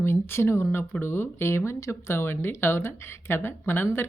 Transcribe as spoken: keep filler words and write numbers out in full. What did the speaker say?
మించిన ఉన్నప్పుడు ఏమని చెప్తామండి? అవునా కదా? మనందరి.